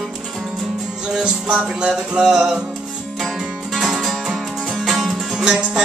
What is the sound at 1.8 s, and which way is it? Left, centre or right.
Music, centre.